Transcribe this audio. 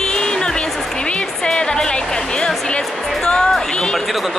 Y no olviden suscribirse, darle like al video si les gustó y compartirlo con todos.